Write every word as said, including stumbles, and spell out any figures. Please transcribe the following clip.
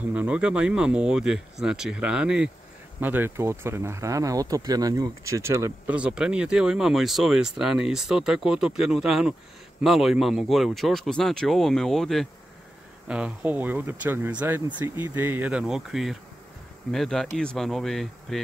Na nogama imamo ovdje, znači, hrane, mada je to otvorena hrana, otopljena, nju će pčele brzo prenijeti. Evo imamo i s ove strane isto tako otopljenu hranu, malo imamo gore u ćošku, znači ovome ovdje, ovoj ovdje pčelinjoj zajednici ide jedan okvir meda izvan ove.